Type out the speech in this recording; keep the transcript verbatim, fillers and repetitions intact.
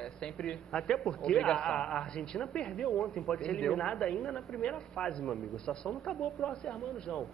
É sempre Até porque a, a Argentina perdeu ontem, pode perdeu. Ser eliminada ainda na primeira fase, meu amigo. A situação não tá boa pro Los Hermanos, não.